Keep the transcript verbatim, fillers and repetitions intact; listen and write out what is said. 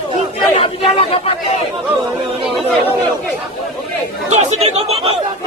Kita nak di dalam kapal. Kau sendiri kau buat apa?